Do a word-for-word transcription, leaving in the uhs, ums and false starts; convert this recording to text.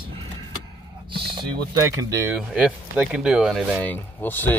Let's see what they can do, if they can do anything. We'll see.